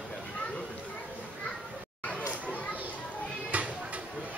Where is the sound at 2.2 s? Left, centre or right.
Right.